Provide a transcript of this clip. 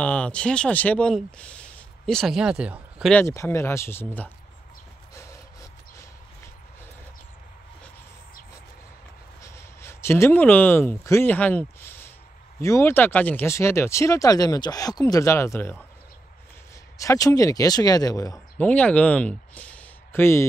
최소한 3번 이상 해야 돼요. 그래야지 판매를 할 수 있습니다. 진딧물은 거의 한 6월달까지는 계속 해야 돼요. 7월달 되면 조금 덜 달아들어요. 살충제는 계속 해야 되고요. 농약은 거의